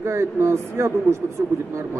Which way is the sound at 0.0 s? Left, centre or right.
Right.